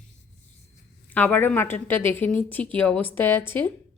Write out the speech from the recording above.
আবারও মাটনটা দেখে নিচ্ছি কী অবস্থায় আছে।